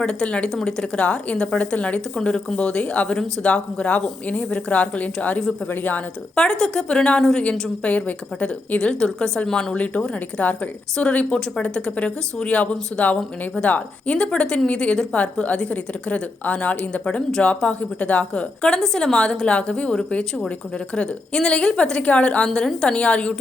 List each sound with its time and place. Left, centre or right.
0.0 s a woman's voice: centre; by 6.0 s left
6.3 s a woman's voice: centre
7.9 s a woman's voice: left
8.8 s a woman's voice: centre
9.7 s a woman's voice: left
22.4 s a woman's voice: centre